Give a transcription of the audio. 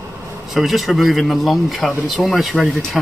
So we're just removing the long cut, but it's almost ready to come.